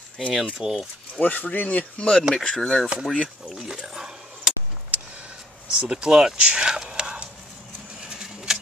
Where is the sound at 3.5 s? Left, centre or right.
Centre.